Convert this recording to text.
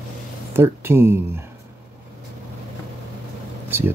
13. See a